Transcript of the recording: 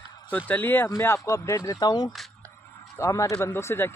तो चलिए अब मैं आपको अपडेट देता हूँ। तो हमारे बंदों से जाके।